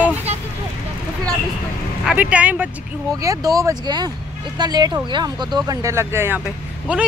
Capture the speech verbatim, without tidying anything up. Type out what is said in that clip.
तो फिर आप इसको अभी टाइम बज हो गया, दो बज गए हैं, इतना लेट हो गया हमको, दो घंटे लग गए यहाँ पे। बोलो।